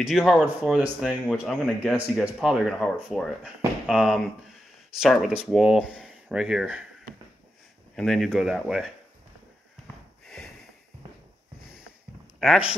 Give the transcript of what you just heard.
You do hardwood floor this thing, which I'm gonna guess you guys probably are gonna hardwood floor it. Start with this wall right here, and then you go that way. Actually,